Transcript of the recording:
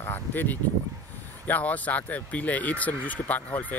Retten. Det har de ikke gjort. Jeg har også sagt, at bilag 1, som Jyske Bank holdt fast.